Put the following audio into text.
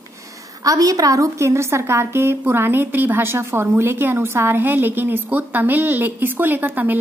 अब ये प्रारूप केंद्र सरकार के पुराने त्रिभाषा फॉर्मूले के अनुसार है, लेकिन इसको लेकर तमिल।